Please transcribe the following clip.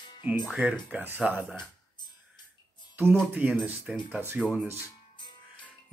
Mujer casada, tú no tienes tentaciones.